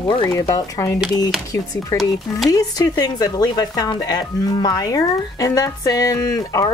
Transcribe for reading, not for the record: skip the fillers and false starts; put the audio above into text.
Worry about trying to be cutesy pretty. These two things I believe I found at Meijer, and that's in